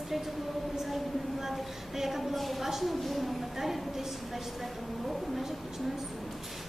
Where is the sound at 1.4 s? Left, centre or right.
Centre.